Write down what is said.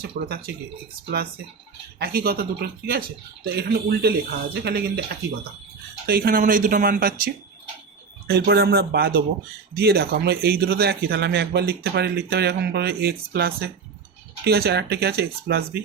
পড়ে থাকছে কি এক্স প্লাস এ। একই কথা দুটো, ঠিক আছে? তো এখানে উল্টে লেখা আছে খালি, কিন্তু একই কথা। তো এখানে আমরা এই দুটো মান পাচ্ছি। এরপরে আমরা বা দেবো, দিয়ে দেখো আমরা এই দুটো তো একই, তাহলে আমি একবার লিখতে পারি এখন করে এক্স প্লাস এ, ঠিক আছে? আর একটা কি আছে? X plus B.